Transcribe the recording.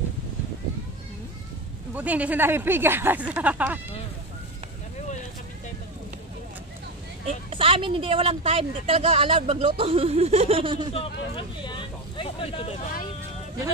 Buti hindi sinabi pigas. Eh, sa amin hindi walang time, hindi talaga allowed magluto.